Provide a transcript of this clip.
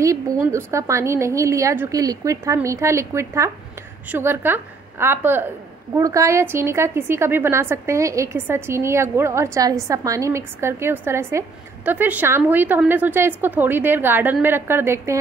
बूंद उसका पानी नहीं लिया, जो कि लिक्विड था, मीठा लिक्विड था शुगर का। आप गुड़ का या चीनी का किसी का भी बना सकते हैं, एक हिस्सा चीनी या गुड़ और 4 हिस्सा पानी मिक्स करके उस तरह से। तो फिर शाम हुई तो हमने सोचा इसको थोड़ी देर गार्डन में रखकर देखते हैं।